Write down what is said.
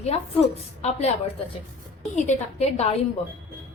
या फ्रुट्स आपल्या आवडताचे. मी इथे टाकते डाळिंब.